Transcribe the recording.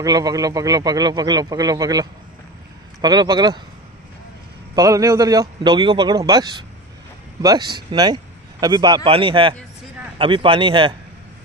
पकड़ो पकड़ो पकड़ो पकड़ो पकड़ो पकड़ो पकड़ो पकड़ो पकड़ो पकड़ो, नहीं उधर जाओ, डॉगी को पकड़ो, बस बस, नहीं अभी पानी है, अभी पानी है।